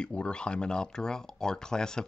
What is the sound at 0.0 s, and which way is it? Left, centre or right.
Speech, centre.